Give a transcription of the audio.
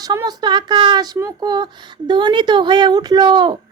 সমস্ত আকাশ মুখ ধ্বনিত হয়ে উঠল।